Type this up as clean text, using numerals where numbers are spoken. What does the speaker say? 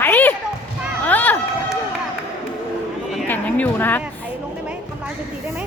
เออ ขอนแก่นยังอยู่นะคะ แก้ไขลงได้ไหมทำลายสถิติได้ไหม